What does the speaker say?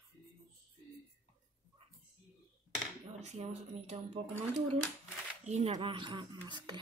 Y ahora sí vamos a pintar un poco más duro y naranja más claro.